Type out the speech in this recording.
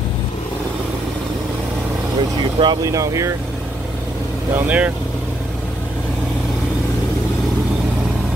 Which you could probably now hear down there.